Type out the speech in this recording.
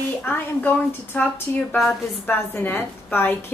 I am going to talk to you about this bassinet by